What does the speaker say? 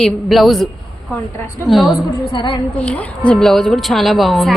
Blouse. Contrast blouse కూడా చూసారా ఎంత ఉందో? బ్లౌజ్ కూడా చాలా బాగుంది.